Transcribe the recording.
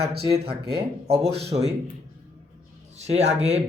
চেয়ে থাকে, অবশ্যই সে আগে।